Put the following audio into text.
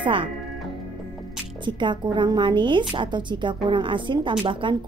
Jika kurang manis atau jika kurang asin, tambahkan